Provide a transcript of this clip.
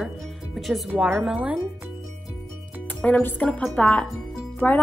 Which is Watermelon. And I'm just gonna put that right